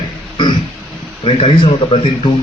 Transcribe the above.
Rengkalinga sama kabatin tu.